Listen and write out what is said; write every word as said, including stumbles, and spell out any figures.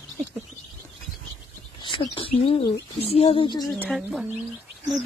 So cute. You see how they just attack my, my